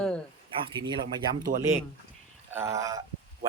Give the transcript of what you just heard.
เอาทีนี้เรามาย้ำตัวเลข